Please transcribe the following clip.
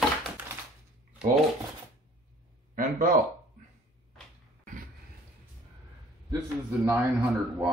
Bolt and belt. This is the 900 watt.